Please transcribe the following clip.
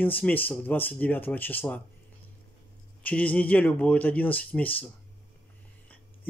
11 месяцев 29 числа. Через неделю будет 11 месяцев.